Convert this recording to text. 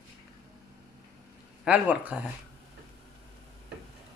ها الورقة ها.